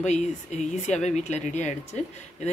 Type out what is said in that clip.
ரொம்ப ஈஸியாகவே வீட்டில் ரெடி ஆகிடுச்சு. இதை.